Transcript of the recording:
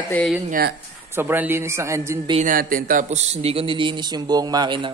Ate, yun nga, sobrang linis ng engine bay natin. Tapos hindi ko nilinis yung buong makina.